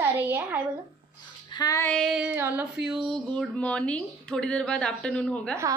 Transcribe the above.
आ रही है, हाय बोलो। Hi all of you, good morning. थोड़ी देर बाद आफ्टरनून होगा। हाँ।